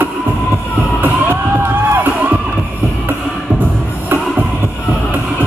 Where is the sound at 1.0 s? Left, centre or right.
Right.